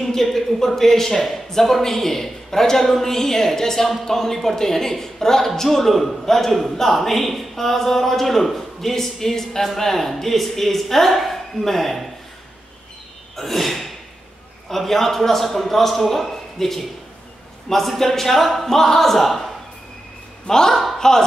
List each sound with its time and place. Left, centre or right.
0.0 s speech: centre
13.4 s gasp: centre
14.7 s a man's voice: centre
18.7 s speech: centre
20.4 s a man's voice: left